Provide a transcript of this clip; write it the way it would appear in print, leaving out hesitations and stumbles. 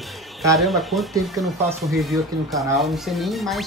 Caramba, quanto tempo que eu não faço um review aqui no canal, não sei nem mais.